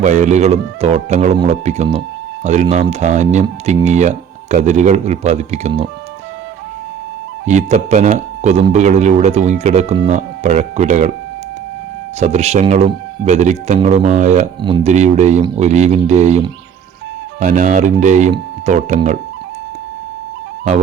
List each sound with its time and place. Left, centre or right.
0.0 s speech: right
7.4 s speech: right
12.2 s speech: right